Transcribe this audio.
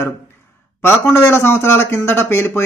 11,000 సంవత్సరాల కిందట పేలిపోయిన.